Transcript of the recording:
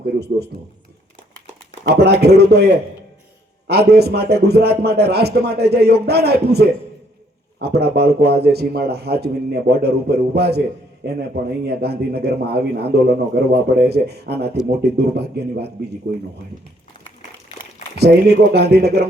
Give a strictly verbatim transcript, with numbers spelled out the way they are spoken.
કર્યું છે દોસ્તો. આપણા ખેડૂતોએ આ દેશ માટે, ગુજરાત માટે, રાષ્ટ્ર માટે જે યોગદાન આપ્યું છે, આપણા બાળકો આજે સીમાડા હાચવીને બોર્ડર ઉપર ઊભા છે, એને પણ અહીંયા ગાંધીનગરમાં આવીને આંદોલનો કરવા પડે છે. આનાથી મોટી દુર્ભાગ્યની વાત બીજી કોઈ ન હોય. સૈનિકો ગાંધીનગરમાં.